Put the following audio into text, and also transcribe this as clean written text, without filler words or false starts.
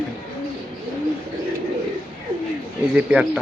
এই যে পেয়ারটা।